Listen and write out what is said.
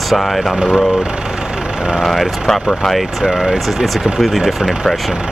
Side on the road, at its proper height. It's a completely different impression.